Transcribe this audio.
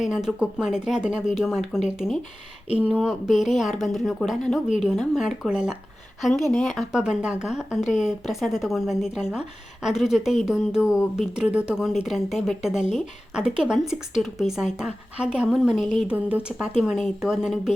ಏನಾದರೂ ಕುಕ್ ಮಾಡಿದರೆ ಅದನ್ನು ವೀಡಿಯೋ ಮಾಡ್ಕೊಂಡಿರ್ತೀನಿ. ಇನ್ನು ಬೇರೆ ಯಾರು ಬಂದ್ರೂ ಕೂಡ ನಾನು ವೀಡಿಯೋನ ಮಾಡ್ಕೊಳ್ಳಲ್ಲ. ಹಾಗೆಯೇ ಅಪ್ಪ ಬಂದಾಗ, ಅಂದರೆ ಪ್ರಸಾದ ತೊಗೊಂಡು ಬಂದಿದ್ರಲ್ವ, ಅದ್ರ ಜೊತೆ ಇದೊಂದು ಬಿದ್ರದು ತೊಗೊಂಡಿದ್ರಂತೆ ಬೆಟ್ಟದಲ್ಲಿ, ಅದಕ್ಕೆ 160 ರುಪೀಸ್ ಆಯಿತಾ. ಹಾಗೆ ಅಮ್ಮನ ಮನೇಲಿ ಇದೊಂದು ಚಪಾತಿ ಮಣೆ ಇತ್ತು, ಅದು ನನಗೆ.